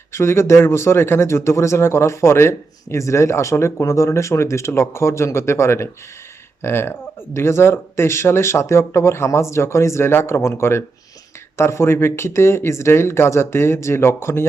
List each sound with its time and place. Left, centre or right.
0.1 s speech: left